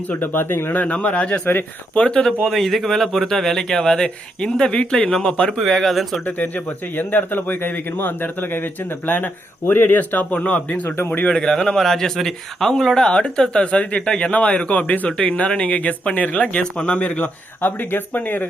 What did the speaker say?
சொல்லிட்டு பார்த்தீங்கன்னா நம்ம ராஜேஸ்வரி பொறுத்தது போதும், இதுக்கு மேலே பொறுத்தா வேலைக்கு ஆகாது, இந்த வீட்டில் நம்ம பருப்பு வேகாதுன்னு சொல்லிட்டு தெரிஞ்சு போச்சு. எந்த இடத்துல போய் கை வைக்கணுமோ அந்த இடத்துல கை வச்சு இந்த பிளானை ஒரே அடியாக ஸ்டாப் பண்ணணும் அப்படின்னு சொல்லிட்டு முடிவு எடுக்கிறாங்க நம்ம ராஜேஸ்வரி. அவங்களோட அடுத்த சதித்திட்டம் என்னவா இருக்கும் அப்படின்னு சொல்லிட்டு இந்நேரம் நீங்கள் கெஸ் பண்ணியிருக்கலாம், கெஸ் பண்ணாமே இருக்கலாம். அப்படி கெஸ் பண்ணி